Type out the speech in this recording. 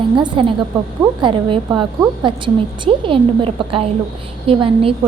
శనగపప్పు, కరివేపాకు, పచ్చిమిర్చి, ఎండుమిరపకాయలు ఇవన్నీ కూడా.